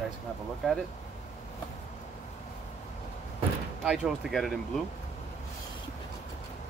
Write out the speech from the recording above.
Guys can have a look at it. I chose to get it in blue.